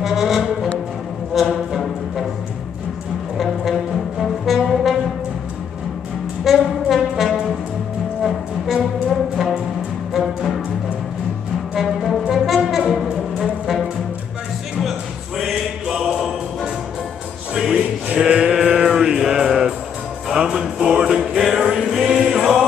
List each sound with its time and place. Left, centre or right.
0.0 s brass instrument: centre
1.3 s music: centre
3.3 s brass instrument: centre
6.4 s brass instrument: centre
9.1 s music: centre
11.7 s music: centre
18.0 s chant: right
18.8 s music: centre
21.4 s music: centre